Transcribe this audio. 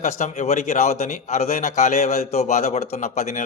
కష్టం ఎవరికీ రావద్దని అరుదైన కాలేయ వ్యాధితో బాధపడుతున్న 10 నెలల.